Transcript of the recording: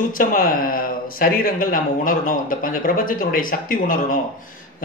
சூட்சம சரீரங்கள் நாம் உணரணும், இந்த பிரபஞ்சத்தினுடைய சக்தி உணரணும்.